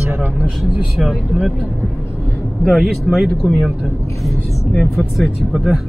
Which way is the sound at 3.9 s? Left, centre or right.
Left.